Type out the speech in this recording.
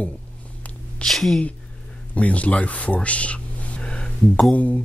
Qi means life force. Gong.